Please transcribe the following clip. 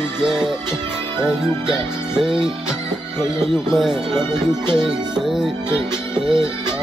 Yeah, and you got me playing you man, loving you crazy. Yeah.